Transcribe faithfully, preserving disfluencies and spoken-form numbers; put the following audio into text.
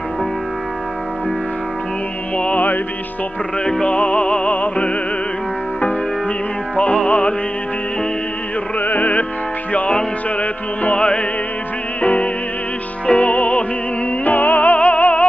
Tu m'hai visto pregare, impallidire, piangere tu m'hai visto.